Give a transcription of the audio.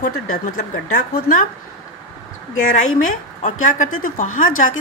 डग मतलब गड्ढा खोदना गहराई में, और क्या करते थे वहाँ जाके।